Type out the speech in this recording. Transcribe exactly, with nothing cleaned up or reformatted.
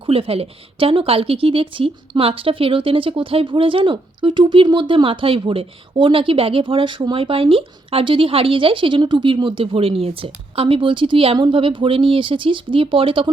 খুলে ফেলে। জানো কালকে কি দেখছি, মাস্কটা ফেরত এনেছে কোথায় ভরে জানো? ওই টুপির মধ্যে মাথায় ভরে। ও নাকি ব্যাগে ভরার সময় পায়নি, আর যদি হারিয়ে যায় সেজন্য টুপির মধ্যে ভরে নিয়েছে। আমি বলছি তুই এমনভাবে ভরে নিয়ে এসেছিস, দিয়ে পরে তখন।